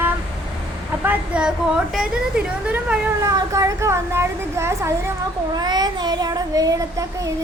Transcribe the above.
അപ്പം കോട്ടയത്ത് നിന്ന് തിരുവനന്തപുരം വരെയുള്ള ആൾക്കാരൊക്കെ വന്നായിരുന്നു ഗൈസ്. അതിന് ഞങ്ങൾ കുറേ നേരം അവിടെ വെയിലത്തൊക്കെ.